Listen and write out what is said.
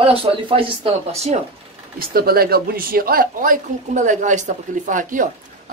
Olha só, ele faz estampa assim, ó. Estampa legal, bonitinha. Olha, olha como é legal a estampa que ele faz aqui, ó.